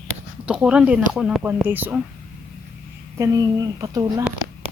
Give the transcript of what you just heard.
Tukuran din ako ng kuan guys oh. Kaning patula.